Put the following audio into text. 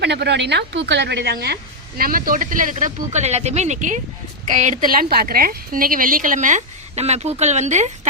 பண்ண போகிறோம் அப்படின்னா பூக்கள் அறுவடை தாங்க. நம்ம தோட்டத்தில் இருக்கிற பூக்கள் எல்லாத்தையுமே இன்னைக்கு எடுத்துடலான்னு பார்க்குறேன். இன்னைக்கு வெள்ளிக்கிழமை நம்ம பூக்கள் வந்து.